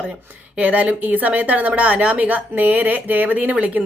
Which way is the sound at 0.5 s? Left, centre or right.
Right.